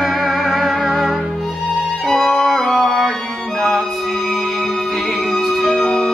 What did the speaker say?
Or are you not seeing things too?